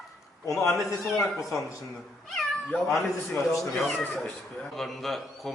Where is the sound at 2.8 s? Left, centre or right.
Left.